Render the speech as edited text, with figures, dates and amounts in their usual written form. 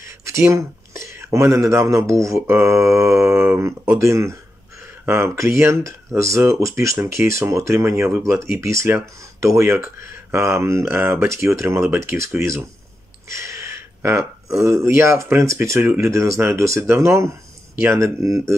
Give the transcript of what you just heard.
Втім, у мене недавно був один клієнт з успішним кейсом отримання виплат і після того, як батьки отримали батьківську візу. Я, в принципі, цю людину знаю досить давно. Я не